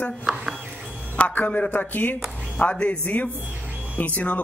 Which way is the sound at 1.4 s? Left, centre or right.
Left.